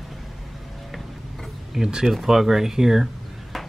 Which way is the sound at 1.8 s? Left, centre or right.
Centre.